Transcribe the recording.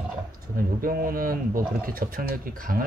저는 이 경우는 뭐 그렇게 접착력이 강할